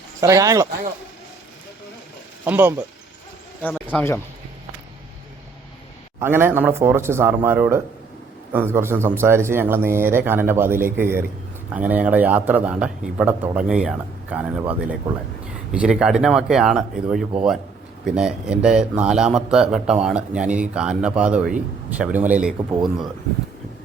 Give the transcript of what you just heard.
സാറേ കായംകുളം 9 9 സ്വാമി. അങ്ങനെ നമ്മുടെ ഫോറസ്റ്റ് സാർമാരോട് കുറച്ച് സംസാരിച്ച് ഞങ്ങൾ നേരെ കാനനപാതയിലേക്ക് കയറി. അങ്ങനെ ഞങ്ങളുടെ യാത്ര താണ്ട ഇവിടെ തുടങ്ങുകയാണ് കാനനപാതയിലേക്കുള്ള. ഇച്ചിരി കഠിനമൊക്കെയാണ് ഇതുവഴി പോകാൻ. പിന്നെ എന്റെ നാലാമത്തെ വട്ടമാണ് ഞാനീ കാനനപാത വഴി ശബരിമലയിലേക്ക് പോകുന്നത്.